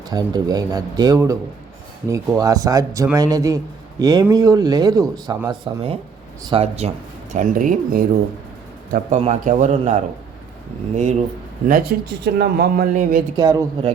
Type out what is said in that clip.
తండ్రి అయిన దేవుడు, నీకు అసాధ్యమైనది ఏమీ లేదు, సమస్తమే సాధ్యం. తండ్రి, మీరు తప్ప మాకెవరున్నారు? మీరు నశించుచున్న మమ్మల్ని వెతికారు.